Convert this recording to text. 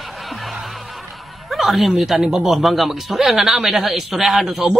Ano arni mo taning babaw mangga magistorya nga naa may daghang istoryahan do sa ubo?